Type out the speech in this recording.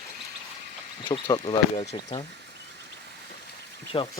Çok tatlılar gerçekten. 2 hafta.